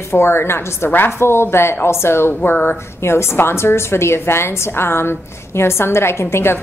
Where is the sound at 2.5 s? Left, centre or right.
Left.